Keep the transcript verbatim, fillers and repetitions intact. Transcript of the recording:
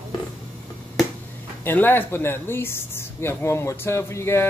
And last but not least, we have one more tub for you guys.